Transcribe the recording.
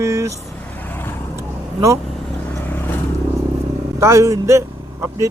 No? Tayo hindi. Update.